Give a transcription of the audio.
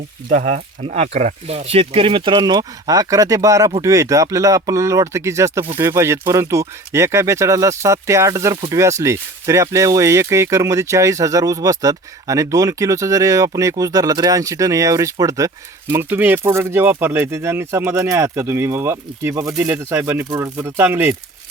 10 आणि 11. शेतकरी मित्रांनो, 11 ते 12 फुटवे आहेत. आपल्याला आपल्याला वाटतं की जास्त फुटवे पाहिजेत, परंतु एका बेचाडाला 7 ते 8 जर फुटवे असले तरी आपल्या एक एकरमध्ये 40,000 ऊस बसतात आणि 2 किलोचं जर आपण एक ऊस धरला तरी 80 टन हे ॲव्हरेज पडतं. मग तुम्ही हे प्रोडक्ट जे वापरले ते त्यांनी समाधानी आहात का तुम्ही बाबा, की बाबा दिले तर साहेबांनी प्रोडक्ट तर चांगले आहेत?